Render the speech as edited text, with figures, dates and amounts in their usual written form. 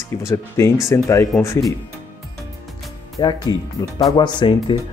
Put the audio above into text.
Que você tem que sentar e conferir. É aqui, no Taguacenter,